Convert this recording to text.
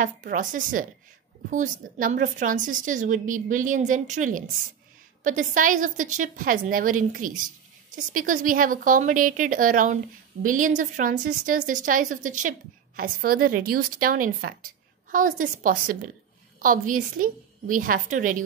Processor whose number of transistors would be billions and trillions. But the size of the chip has never increased. Just because we have accommodated around billions of transistors, the size of the chip has further reduced down in fact. How is this possible? Obviously, we have to reduce.